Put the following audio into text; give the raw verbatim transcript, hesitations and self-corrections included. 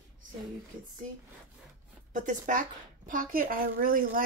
So you could see. But this back pocket I really like.